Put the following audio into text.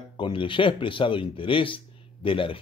Con el ya expresado interés de la